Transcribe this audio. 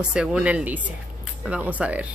Según él dice. Vamos a ver.